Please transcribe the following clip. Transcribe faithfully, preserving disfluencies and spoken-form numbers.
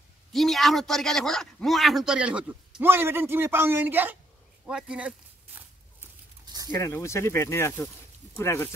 तिमी आफ्नो तरिकाले खोज, म आफ्नो तरिकाले खोज्छु। मैले भेटेँ नि तिमीले पाउने होइन क्या रे? वा किन हेर न, उसैले भेट्ने जस्तो कुरा गर्छ।